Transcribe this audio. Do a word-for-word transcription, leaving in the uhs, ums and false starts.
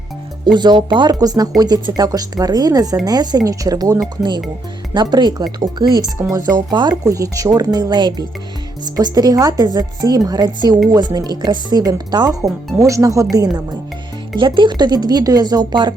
У зоопарку знаходяться також тварини, занесені в Червону книгу. Наприклад, у Київському зоопарку є чорний лебідь. Спостерігати за цим граціозним і красивим птахом можна годинами. Для тих, хто відвідує зоопарк.